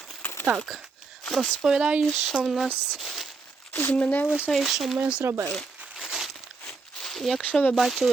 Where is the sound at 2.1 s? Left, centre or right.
Centre.